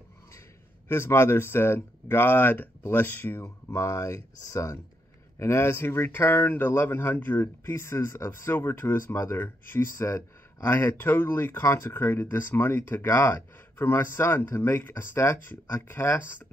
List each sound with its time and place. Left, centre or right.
0.8 s speech: left
3.4 s speech: left